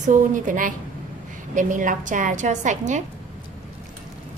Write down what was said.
Su như thế này để mình lọc trà cho sạch nhé.